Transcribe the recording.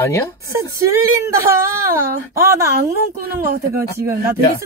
아니야? 진짜 질린다. 아, 나 악몽 꾸는 것 같아, 그거 지금. 나 되게 야.